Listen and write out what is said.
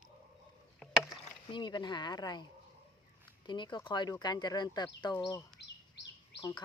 ไม่มีปัญหาอะไร ทีนี้ก็คอยดูการเจริญเติบโต ของเขา